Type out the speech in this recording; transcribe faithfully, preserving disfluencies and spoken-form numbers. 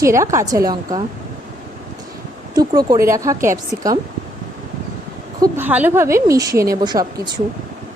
চেরা কাঁচা লঙ্কা, টুকরো করে রাখা ক্যাপসিকাম। খুব ভালোভাবে মিশিয়ে নেব সব কিছু।